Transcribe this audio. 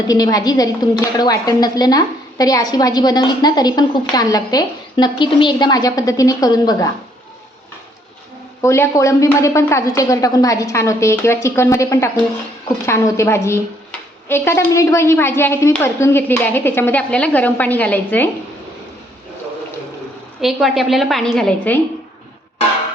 पद्धतीने भाजी, जरी तुमच्याकडे वाटण नसलं ना तरी अशी भाजी बनवलीत ना तरी पण खूप छान लागते. नक्की तुम्ही एकदा माझ्या पद्धतीने करून बघा. ओल्या कोळंबीमध्ये पण काजूचे गर टाकून भाजी छान होते किंवा चिकनमध्ये पण टाकून खूप छान होते भाजी. एखादा मिनिटभर ही भाजी आहे तुम्ही परतून घेतलेली आहे. त्याच्यामध्ये आपल्याला गरम पाणी घालायचं आहे. एक वाटी आपल्याला पाणी घालायचं आहे.